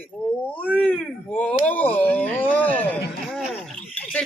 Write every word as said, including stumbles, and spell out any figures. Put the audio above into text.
ஓய். ஓ. சரி.